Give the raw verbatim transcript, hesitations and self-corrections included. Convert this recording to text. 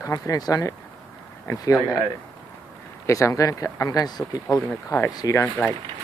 Confidence on it and feel that. I got it. Okay, so I'm gonna I'm gonna still keep holding the card so you don't like.